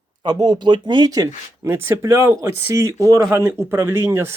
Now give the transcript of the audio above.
Або уплотнитель не цепляв оці органи управління.